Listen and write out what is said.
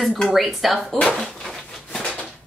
Is great stuff. Ooh.